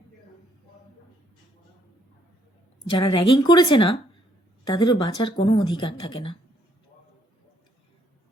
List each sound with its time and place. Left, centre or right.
2.9 s speech: centre